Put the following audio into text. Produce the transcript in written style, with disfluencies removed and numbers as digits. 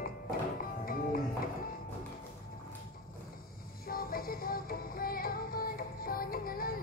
Cho bài trẻ thơ cùng khoe áo mới, cho những người lớn.